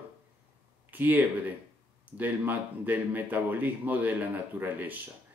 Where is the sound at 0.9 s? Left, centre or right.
Right.